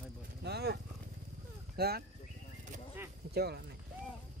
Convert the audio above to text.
Đó. Đó. Cho là này.